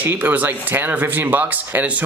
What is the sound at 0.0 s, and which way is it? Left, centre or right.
Speech, right.